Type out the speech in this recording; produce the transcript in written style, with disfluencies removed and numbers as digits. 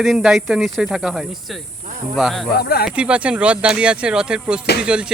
দিন দায়িত্ব নিশ্চয়ই থাকা হয়। নিশ্চয়ই। বাহ বাহ। দেখতেই পাচ্ছেন রথ দাঁড়িয়ে আছে, রথের প্রস্তুতি চলছে।